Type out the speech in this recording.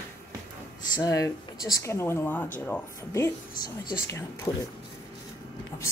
So we're just going to enlarge it off a bit. So we're just going to put it.